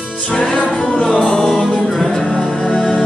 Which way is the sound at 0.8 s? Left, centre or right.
Centre.